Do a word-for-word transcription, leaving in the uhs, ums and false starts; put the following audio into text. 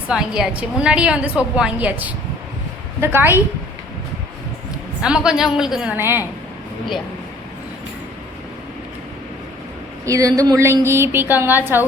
வாங்கியாச்சு. முன்னாடியே வந்து சோப்பு வாங்கியாச்சு. இந்த காய் நம்ம கொஞ்சம் உங்களுக்கு கொஞ்சம் தானே இல்லையா? இது வந்து முள்ளங்கி, பீக்கங்காய், சவு.